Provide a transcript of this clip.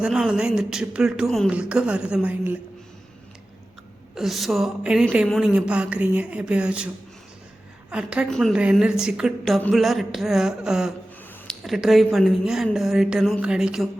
அதனால தான் இந்த 222 உங்களுக்கு வருது மைண்டில். ஸோ எனி டைமும் நீங்கள் பார்க்குறீங்க, எப்போயாச்சும் அட்ராக்ட் பண்ணுற எனர்ஜிக்கு டபுளாக ரிட்ரைவ் பண்ணுவீங்க அண்ட் ரிட்டனும் கிடைக்கும்.